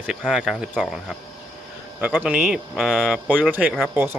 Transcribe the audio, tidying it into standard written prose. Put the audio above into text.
15 กลาง 12 นะครับ แล้วก็ตัวนี้โปรยูโรเทคนะครับโปร